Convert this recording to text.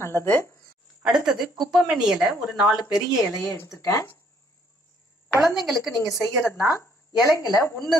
நல்லது. அடுத்தது குப்பைமேனி இலை ஒரு 4 பெரிய இலையை எடுத்திருக்கேன். குழந்தைங்களுக்கு நீங்க செய்யறதுனா இலைங்களை 1